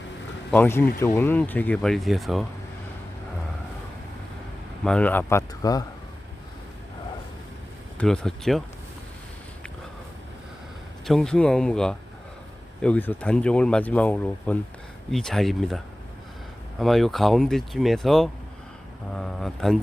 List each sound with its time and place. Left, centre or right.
0.5 s speech: centre
4.8 s speech: centre
7.9 s speech: centre
11.0 s speech: centre